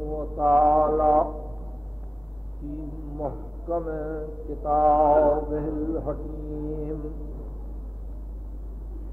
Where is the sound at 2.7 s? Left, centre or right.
Centre.